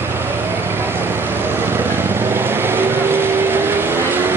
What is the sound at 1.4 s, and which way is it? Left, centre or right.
Vehicle, right.